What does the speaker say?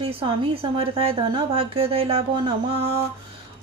श्री स्वामी समर्थाय धनभाग्योदय लाभो नमः.